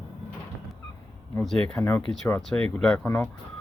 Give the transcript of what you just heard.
যে এখানেও কিছু আছে, এগুলো এখনও।